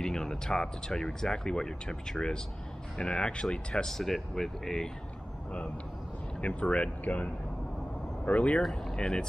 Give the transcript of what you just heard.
On the top to tell you exactly what your temperature is. And I actually tested it with a infrared gun earlier, and it's